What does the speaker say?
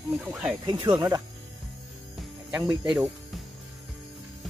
Mình không thể khinh thường nó được. Phải trang bị đầy đủ.